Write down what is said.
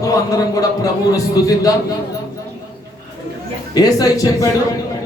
అందరం కూడా ప్రభువుని స్తుతిద్దాం. యేసయ్య చెప్పాడు.